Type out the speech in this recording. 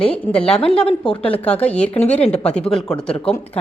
இந்த 1111 போர்ட்டலுக்காக ஏற்கனவே 2 பதிவுகள் கொடுத்துருக்கோம்.